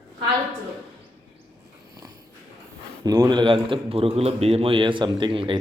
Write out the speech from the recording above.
కాలుతులు. నూనెలు కాలితే బురుగుల బియ్యమో ఏ సంథింగ్.